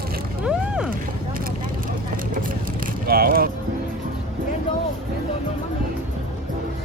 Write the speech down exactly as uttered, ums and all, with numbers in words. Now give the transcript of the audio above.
Wow.